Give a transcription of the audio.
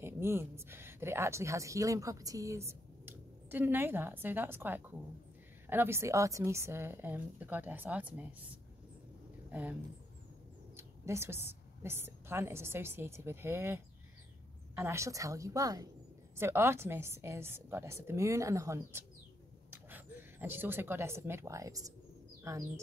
It means that it actually has healing properties. Didn't know that, so that's quite cool. And obviously Artemisa, the goddess Artemis, this plant is associated with her, and I shall tell you why. So Artemis is goddess of the moon and the hunt, and she's also goddess of midwives. And